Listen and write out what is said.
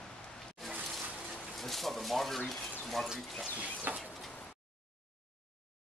It's called the Marguerite Capote Special.